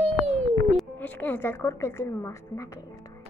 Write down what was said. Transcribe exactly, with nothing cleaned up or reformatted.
Hetkinen, täältä korkealta ilmasta näkee jotain.